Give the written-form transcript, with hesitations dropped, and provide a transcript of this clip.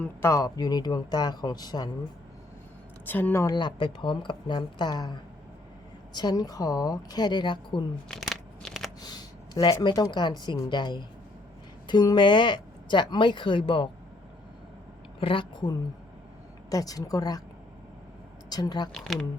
ตอบอยู่ในดวงตาของฉัน ฉันนอนหลับไปพร้อมกับน้ำตา ฉันขอแค่ได้รักคุณ และไม่ต้องการสิ่งใด ถึงแม้จะไม่เคยบอก รักคุณ แต่ฉันก็รัก ฉันรักคุณ